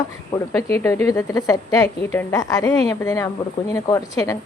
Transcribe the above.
ഉടുപ്പൊക്കെ ഇട്ട് ഒരു വിധത്തിൽ സെറ്റാക്കിയിട്ടുണ്ട്. അത് കഴിഞ്ഞപ്പോഴത്തേനും അമ്പുട് കുഞ്ഞിന് കുറച്ച് നേരം.